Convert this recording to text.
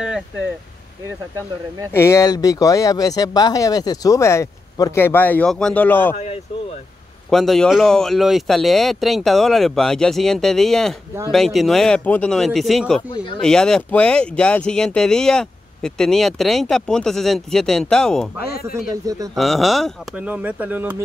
Ir sacando remesas. Y el Bitcoin a veces baja y a veces sube, porque vaya, yo cuando lo instalé $30, va, ya el siguiente día 29.95, y ya después, ya el siguiente día tenía 30.67 centavos. Vaya, 67 centavos. Ajá. Apenas métale unos